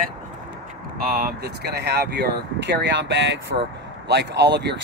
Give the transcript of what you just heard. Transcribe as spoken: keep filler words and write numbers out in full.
Um, that's gonna have your carry-on bag for like all of your